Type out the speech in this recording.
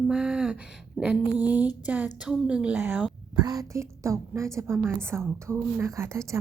มาก อันนี้จะทุ่มหนึ่งแล้ว พระอาทิตย์ตกน่าจะประมาณ2 ทุ่มนะคะ ถ้าจำ